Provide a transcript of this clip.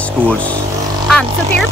Schools. So therapy.